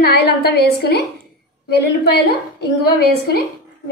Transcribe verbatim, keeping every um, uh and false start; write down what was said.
Oil అంతా వేసుకుని వెల్లుల్లిపాయలు ఇంగువ వేసుకుని.